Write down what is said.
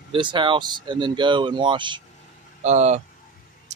This house and then go and wash.